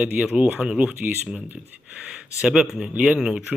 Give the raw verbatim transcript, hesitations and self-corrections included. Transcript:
Diye? Ruhan, ruh diye isimlendirdi. Sebep ne? Liyennehu.